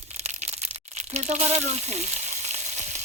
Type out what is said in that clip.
থেতো করা রসুন।